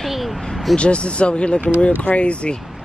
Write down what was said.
And Justice over here looking real crazy.